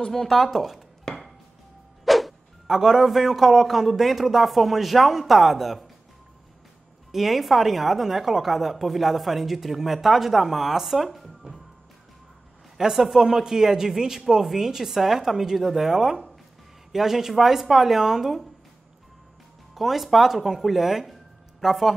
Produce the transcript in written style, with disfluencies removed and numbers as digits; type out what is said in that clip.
Vamos montar a torta. Agora eu venho colocando dentro da forma já untada e enfarinhada, né? Colocada, polvilhada farinha de trigo, metade da massa. Essa forma aqui é de 20 por 20, certo? A medida dela. E a gente vai espalhando com a espátula, com a colher, para formar.